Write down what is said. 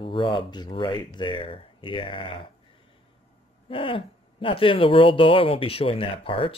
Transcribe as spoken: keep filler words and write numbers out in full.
Rubs right there. Yeah. Eh, not the end of the world though. I won't be showing that part.